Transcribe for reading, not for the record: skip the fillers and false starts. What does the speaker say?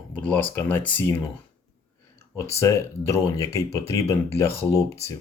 Будь ласка, на ціну. Оце дрон, який потрібен для хлопців.